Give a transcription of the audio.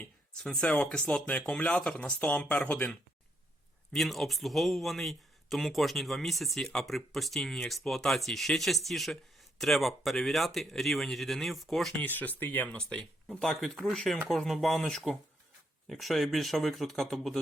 Свинцево-кислотний акумулятор на 100 Ах. Він обслуговуваний, тому кожні 2 місяці, а при постійній експлуатації ще частіше, треба перевіряти рівень рідини в кожній з шести ємностей. Ну так, відкручуємо кожну баночку. Якщо є більша викрутка, то буде.